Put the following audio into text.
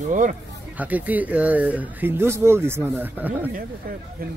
Haqiqiy hindus bo'ldingiz mana. Нет, это.